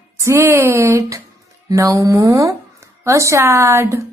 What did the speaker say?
જેઠ, નવમું અષાઢ.